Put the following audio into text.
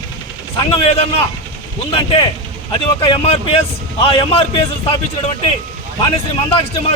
సంఘం ఏదన్నా ఉందంటే అది ఒక ఎంఆర్పిఎస్. ఆ ఎంఆర్పిఎస్ స్థాపించినటువంటి మాన్యశ్రీ మందకృష్ణ.